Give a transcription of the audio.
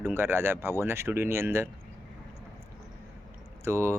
ડુંગર રાજા ભાભોરના સ્ટુડિયોની અંદર. તો.